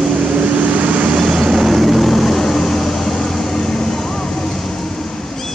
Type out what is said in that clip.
(no speech)